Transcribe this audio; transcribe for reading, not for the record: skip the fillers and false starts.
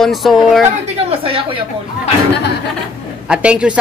Sponsor. Parang hindi ka masaya, Kuya Paul. At thank you sa